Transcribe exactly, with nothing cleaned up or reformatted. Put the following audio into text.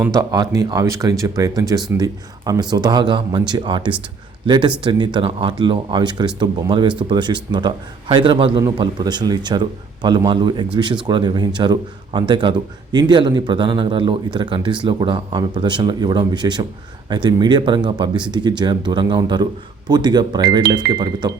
సొంత ఆర్ట్ని ఆవిష్కరించే ప్రయత్నం చేస్తుంది. ఆమె స్వతహాగా మంచి ఆర్టిస్ట్. లేటెస్ట్ ట్రెండ్ని తన ఆర్ట్లో ఆవిష్కరిస్తూ బొమ్మలు వేస్తూ ప్రదర్శిస్తుందట. హైదరాబాద్లోనూ పలు ప్రదర్శనలు ఇచ్చారు. పలుమార్లు ఎగ్జిబిషన్స్ కూడా నిర్వహించారు. అంతేకాదు, ఇండియాలోని ప్రధాన నగరాల్లో, ఇతర కంట్రీస్లో కూడా ఆమె ప్రదర్శనలు ఇవ్వడం విశేషం. అయితే మీడియా పరంగా పబ్లిసిటీకి జైనబ్ దూరంగా ఉంటారు. పూర్తిగా ప్రైవేట్ లైఫ్కే పరిమితం.